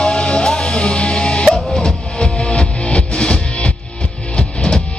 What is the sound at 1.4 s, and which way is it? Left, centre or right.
Music, centre.